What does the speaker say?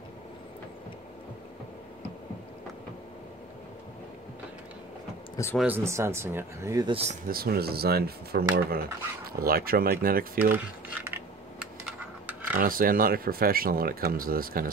This one isn't sensing it. Maybe this one is designed for more of an electromagnetic field. Honestly, I'm not a professional when it comes to this kind of